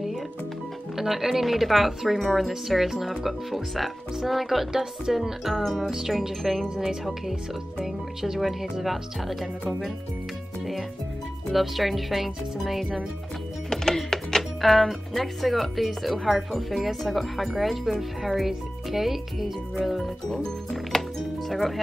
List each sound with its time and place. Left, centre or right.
0.9 s speech: centre
7.8 s speech: centre
11.5 s speech: centre
13.7 s speech: centre
20.2 s speech: centre